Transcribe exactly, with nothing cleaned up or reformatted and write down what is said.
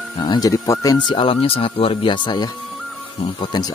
Nah, jadi potensi alamnya sangat luar biasa ya. Hmm, potensi.